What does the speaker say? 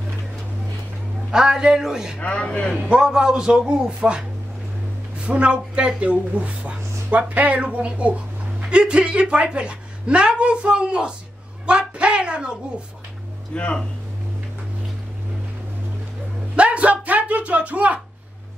Haleluya. Amen. Ngoba uzokufa. Ufuna ukuqede ukufa. Kwaphela ithi iBhayibheli nakufa uMose kwaphela nokufa. Yeah. Bekuzokuthatha uJoshua.